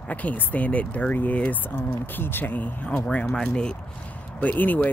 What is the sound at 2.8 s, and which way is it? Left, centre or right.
Speech, centre.